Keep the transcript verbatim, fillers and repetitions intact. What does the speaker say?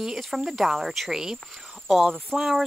He is from the Dollar Tree. All the flowers